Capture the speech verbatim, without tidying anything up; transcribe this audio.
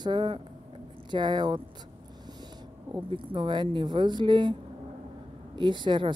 Тя е от обикновени възли и се